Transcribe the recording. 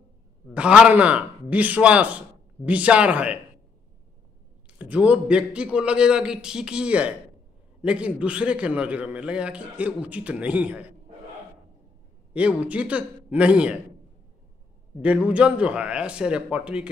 धारणा, विश्वास, विचार है जो व्यक्ति को लगेगा कि ठीक ही है, लेकिन दूसरे के नज़रों में लगेगा कि ये उचित नहीं है, ये उचित नहीं है। डेलूजन जो है से रेपर्टरी के।